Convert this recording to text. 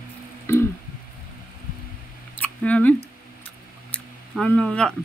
Yummy. Ano.